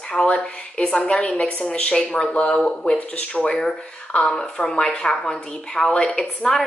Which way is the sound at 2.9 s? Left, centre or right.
Left.